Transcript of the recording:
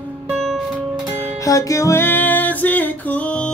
Hakiwezi.